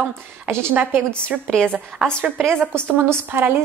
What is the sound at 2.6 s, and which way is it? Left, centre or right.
A woman's voice, right.